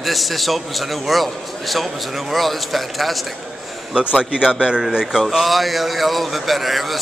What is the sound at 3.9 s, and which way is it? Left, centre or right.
Speech, right.